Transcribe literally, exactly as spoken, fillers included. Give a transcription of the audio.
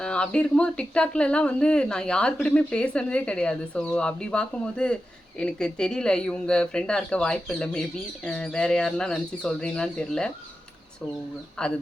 அப்படி இருக்கும்போது டிக்டாக்லலாம் வந்து நான் யார் கூடயுமே பேசுனதே கிடையாது. ஸோ அப்படி பார்க்கும்போது எனக்கு தெரியல, இவங்க ஃப்ரெண்டாக இருக்க வாய்ப்பு இல்லை. மேபி வேறு யாருன்னா நினச்சி சொல்கிறீங்களான்னு தெரியல. ஸோ அது.